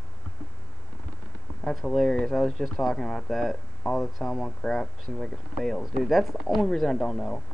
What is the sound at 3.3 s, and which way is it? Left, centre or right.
Speech, centre.